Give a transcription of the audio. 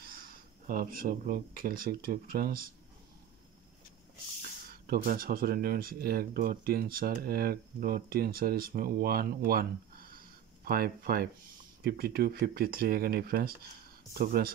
आप सब लोग खेल सकते हो फ्रेंड्स। तो friends, house random 1 2 3 4 1 2 3 4, इसमें 1 1 5 5 52 53 है नहीं फ्रेंड्स। तो फ्रेंड्स।